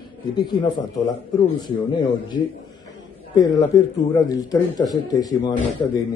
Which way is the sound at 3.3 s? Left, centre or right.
Centre.